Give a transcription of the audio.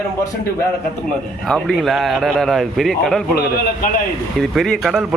1000% வேலை கற்றுக்கணும் அது. அப்படிங்களா? அடாடாடா, இது பெரிய கடல் புழுகுது. வேலை கலை இது. இது பெரிய கடல்.